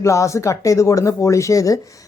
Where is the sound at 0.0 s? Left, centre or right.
Left.